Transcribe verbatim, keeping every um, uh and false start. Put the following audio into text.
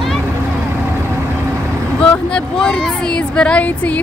Вогнеборці збираються.